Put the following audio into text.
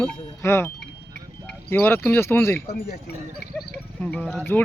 हां, व्यवहारात कमी जास्त होऊन जाईल. कमी जास्त होऊन जाईल. बरं, जोड.